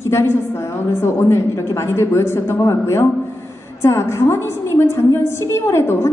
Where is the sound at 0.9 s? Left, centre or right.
Left.